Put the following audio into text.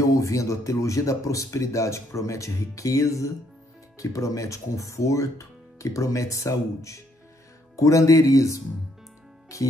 Ouvindo a teologia da prosperidade, que promete riqueza, que promete conforto, que promete saúde. Curandeirismo, que